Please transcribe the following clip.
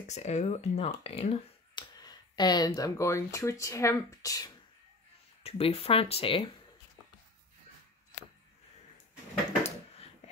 609. And I'm going to attempt to be fancy.